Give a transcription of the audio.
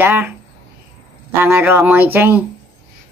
काङा र मै चाहिँ।